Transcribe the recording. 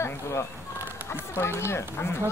本当だ。いっぱいいるね。うん。